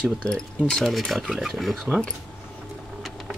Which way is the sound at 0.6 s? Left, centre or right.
Centre.